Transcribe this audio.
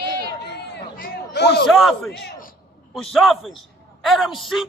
Os jovens, éramos 5.